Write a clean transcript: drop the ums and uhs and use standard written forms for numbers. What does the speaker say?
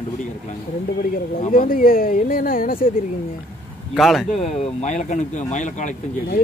2 படி கறக்கலாங்க. 2 படி கறக்கலாம். இது வந்து என்ன என்ன என்ன சேர்த்திருக்கீங்க? காளை வந்து மயிலக்கணுக்கு மயிலக்காளைக்கு தான்.